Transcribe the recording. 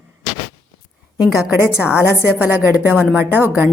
ఇంక అక్కడే చాలాసేపు అలా గడిపామన్నమాట. ఒక గంట.